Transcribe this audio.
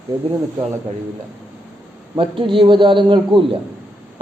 എതിര് നിൽക്കാനുള്ള കഴിവില്ല, മറ്റു ജീവജാലങ്ങൾക്കുമില്ല.